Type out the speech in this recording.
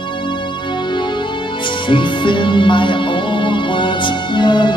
Safe in my own words, learn.